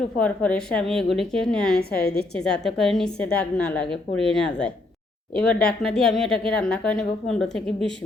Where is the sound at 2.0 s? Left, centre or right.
Left.